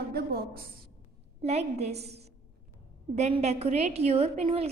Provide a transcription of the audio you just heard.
Of the box like this. Then decorate your pinhole.